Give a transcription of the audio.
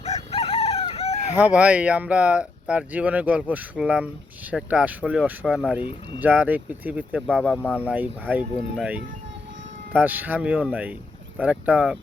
হ্যাঁ ভাই, আমরা তার জীবনের গল্প শুনলাম। সে একটা আসলে অসহায় নারী, যার এই পৃথিবীতে বাবা মা নাই, ভাই বোন নাই, তার স্বামীও নাই, তার একটা।